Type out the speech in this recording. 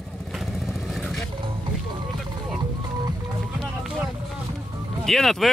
Гена, твоя.